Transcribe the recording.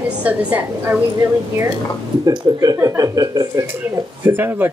So does that, are we really here? You know. It's kind of like.